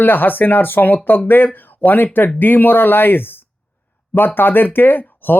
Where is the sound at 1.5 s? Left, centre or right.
Left.